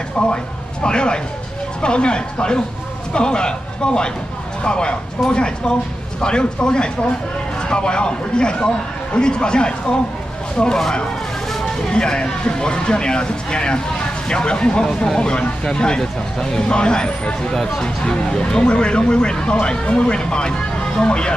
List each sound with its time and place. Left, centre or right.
0.2 s a man's voice: left
11.9 s speech: left